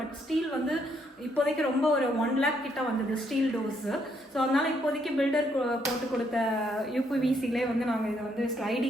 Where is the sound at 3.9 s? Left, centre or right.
Centre.